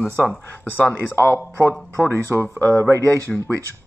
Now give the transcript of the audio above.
The sun. The sun is our produce of radiation, which